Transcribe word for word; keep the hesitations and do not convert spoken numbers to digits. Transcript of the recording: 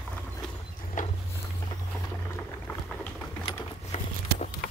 (no speech)